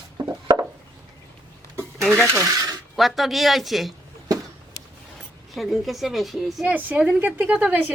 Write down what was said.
এই দেখো কত ঘি হয়েছে, সেদিনকে সে বেশি হয়েছে। সেদিনকে থেকে তো বেশি।